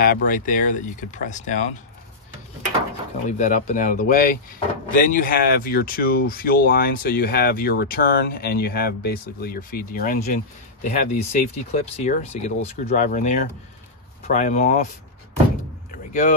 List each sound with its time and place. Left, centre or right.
0.0 s speech: left
3.3 s speech: left
15.9 s vehicle: left